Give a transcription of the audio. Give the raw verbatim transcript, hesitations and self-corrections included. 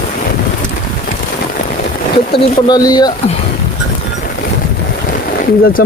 छतरी पटा लिया। इधर।